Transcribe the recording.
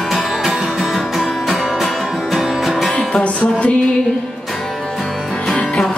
Посмотри, как